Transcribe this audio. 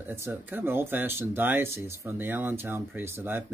It's a kind of an old-fashioned diocese from the Allentown priest that I've